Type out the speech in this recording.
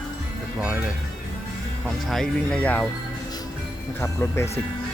เรียบร้อยเลย ของใช้วิ่งได้ยาว นะครับ รถ basic.